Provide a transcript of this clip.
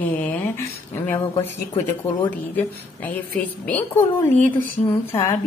É, a minha avó gosta de coisa colorida. Aí eu fiz bem colorido assim, sabe?